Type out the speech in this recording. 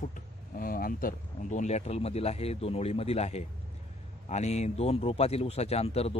फूट अंतर दोन लॅटरलमधील आहे, दोन ओळीमधील आहे आणि दोन रोपातील ऊसाचे अंतर.